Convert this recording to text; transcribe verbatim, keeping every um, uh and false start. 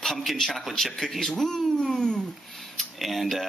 Pumpkin chocolate chip cookies. Woo! And uh,